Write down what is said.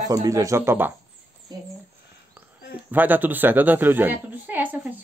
Família Jatobá. Vai dar tudo certo, né, dona Cleudiane? Vai dar tudo certo, seu Francisco.